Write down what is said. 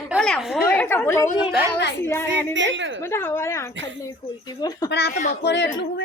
ઓલે હોય તો ભૂલી ગઈ. શિયાળાની નહીં, મને તો સવારે આંખ જ નહીં ખુલતી, બોલો. પણ આ તો બપોરે એટલું હુવે.